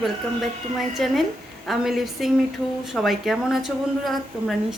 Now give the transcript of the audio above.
Welcome back to my channel. আমি lip sync Mithu. সবাই কেমন আছো বন্ধুরা? তোমরা?